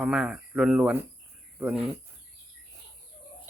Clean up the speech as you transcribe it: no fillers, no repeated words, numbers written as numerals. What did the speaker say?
ม่าล้วนๆ ตัวนี้